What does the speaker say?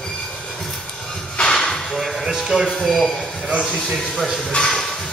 Right, and let's go for an OTC Express.